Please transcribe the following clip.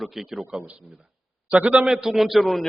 그렇게 기록하고 있습니다. 자, 그 다음에 두 번째로는요.